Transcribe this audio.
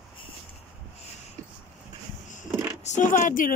Su var.